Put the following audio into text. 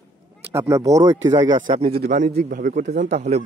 আপনার বড় একটি জায়গা আছে, আপনি যদি বাণিজ্যিকভাবে করতে চান তাহলে।